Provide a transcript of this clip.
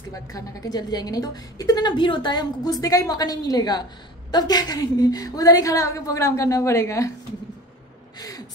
उसके बाद खाना खा के जल्दी जाएंगे, नहीं तो इतना ना भीड़ होता है, हमको घुसने का ही मौका नहीं मिलेगा, तब क्या करेंगे, उधर ही खड़ा होकर प्रोग्राम करना पड़ेगा।